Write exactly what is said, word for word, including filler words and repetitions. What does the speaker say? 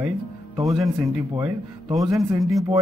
Thousand centipoise, thousand centipoise.